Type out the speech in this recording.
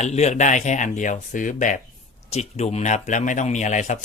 เลือกได้แค่อันเดียวซื้อแบบจิกดุมนะครับ แล้วไม่ต้องมีอะไรซับ